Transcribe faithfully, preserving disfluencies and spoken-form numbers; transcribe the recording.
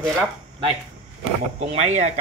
Vlog. Đây, một con máy.